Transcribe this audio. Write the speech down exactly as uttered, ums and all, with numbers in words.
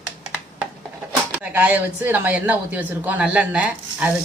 காய வச்சு நம்ம எண்ணெய் ஊற்றி வச்சுருக்கோம், நல்லெண்ணெய். அது.